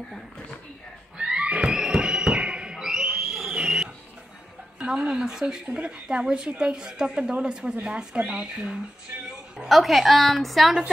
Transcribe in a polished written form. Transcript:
Mama was so stupid that when she thinks Dunkin' Donuts was a basketball team. Okay, sound effect.